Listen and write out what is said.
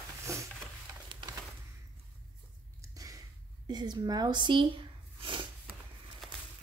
This is Mousy.